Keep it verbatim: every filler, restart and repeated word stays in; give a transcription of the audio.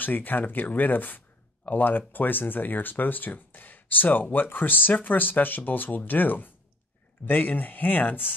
Kind of get rid of a lot of poisons that you're exposed to. So what cruciferous vegetables will do, they enhance